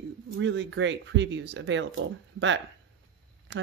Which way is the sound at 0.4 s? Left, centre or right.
Right.